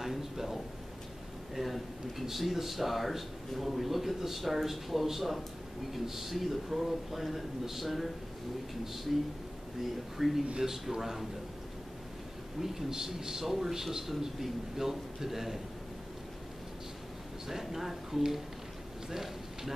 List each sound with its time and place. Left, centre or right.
0.0 s a sound: centre
1.5 s a man's voice: centre
10.1 s a man's voice: centre
12.5 s a man's voice: centre
17.5 s a man's voice: centre